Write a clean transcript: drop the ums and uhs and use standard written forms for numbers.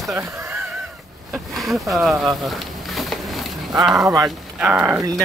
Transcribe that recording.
Oh my, oh no.